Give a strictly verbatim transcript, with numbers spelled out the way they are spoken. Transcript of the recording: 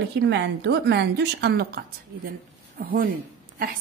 ولكن ما عنده ما عندوش النقاط. إذا هن.